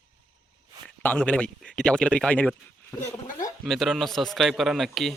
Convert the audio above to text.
ताण झोपलेला आहे बाई. किती आवाज केला तरी काय नाही होत. मित्रांनो, सबस्क्राईब करा नक्की.